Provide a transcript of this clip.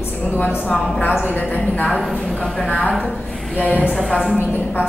Segundo o Anderson, há um prazo aí determinado para o fim do campeonato, e aí essa fase ruim tem que passar.